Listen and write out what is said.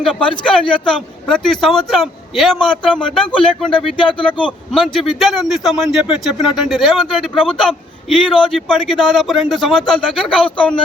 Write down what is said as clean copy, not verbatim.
పరిష్కారం చేస్తాం, ప్రతి సంవత్సరం ఏ మాత్రం అడ్డంకు లేకుండా విద్యార్థులకు మంచి విద్యను అందిస్తామని చెప్పినటువంటి రేవంత్ రెడ్డి ప్రభుత్వం ఈ రోజు ఇప్పటికి దాదాపు 2 సంవత్సరాల దగ్గరకు వస్తూ ఉన్నది.